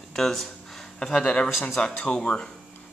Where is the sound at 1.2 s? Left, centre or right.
Left.